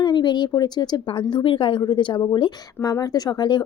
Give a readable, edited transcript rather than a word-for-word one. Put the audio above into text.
আমি বেরিয়ে পড়েছি হচ্ছে বান্ধবীর গায়ে হলুদে যাবো বলে। মামার তো সকালে।